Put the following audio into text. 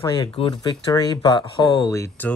Definitely a good victory, but holy